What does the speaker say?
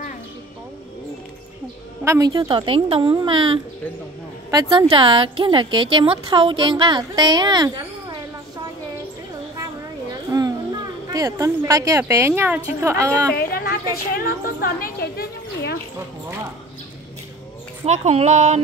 Nqa mus yug tom teeb ntoo mas. Pais txog nram kiag nram kev ces muab thau ces nqa tes. Ừ, twb yog tuaj nqa kiag pem nyaj tsis tuag aws. Nqa khoom los.